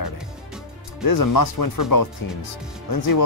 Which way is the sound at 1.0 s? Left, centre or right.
Left.